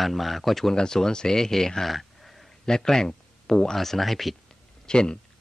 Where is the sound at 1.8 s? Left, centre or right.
Centre.